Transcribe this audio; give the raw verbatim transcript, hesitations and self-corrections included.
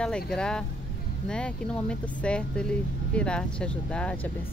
Alegrar, né? Que no momento certo Ele virá te ajudar, te abençoar.